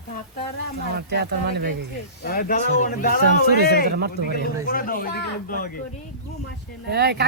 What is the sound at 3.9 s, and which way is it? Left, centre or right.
Speech, right.